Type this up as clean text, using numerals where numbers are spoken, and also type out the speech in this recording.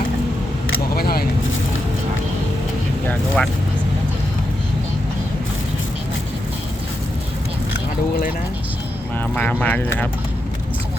บอกเขาไปเท่าไหร่เนี่ย ยานุวัฒน์ มาดูกันเลยนะ มามามาเลยครับ